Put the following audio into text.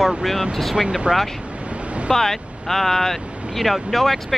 Room to swing the brush, but you know, no expectations.